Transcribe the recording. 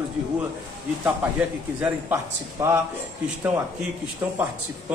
De rua de Itapajé que quiserem participar, que estão aqui, que estão participando.